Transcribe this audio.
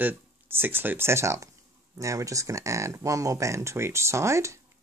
The 6 loop setup. Now we're just going to add one more band to each side.